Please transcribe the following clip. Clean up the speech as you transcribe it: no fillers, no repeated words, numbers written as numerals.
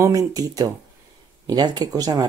Momentito. Mirad qué cosa más.